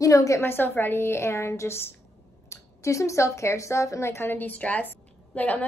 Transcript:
You know, get myself ready and just do some self-care stuff and like kind of de-stress. Like, I'm